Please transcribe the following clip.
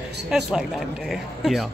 It's like night and day. Yeah.